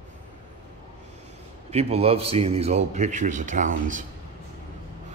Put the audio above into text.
People love seeing these old pictures of towns.